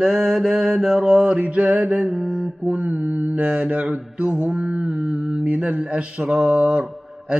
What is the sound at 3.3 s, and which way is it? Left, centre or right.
Mantra, right.